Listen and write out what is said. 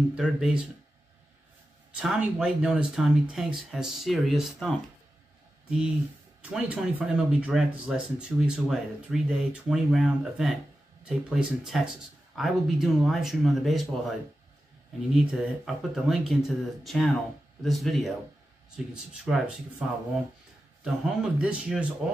Third baseman. Tommy White, known as Tommy Tanks, has serious thump. The 2024 MLB Draft is less than 2 weeks away. The 3-day, 20-round event will take place in Texas. I will be doing a live stream on the Baseball Hut, and you need to, I'll put the link into the channel for this video so you can subscribe so you can follow along. The home of this year's